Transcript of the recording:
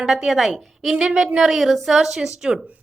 കണ്ടെത്തിയതായി Indian veterinary research institute.